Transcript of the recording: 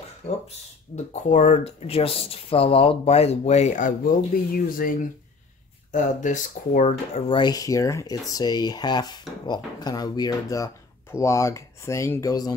Oops, the cord just fell out. By the way, I will be using this cord right here. It's a half, well, kind of weird plug thing, goes on.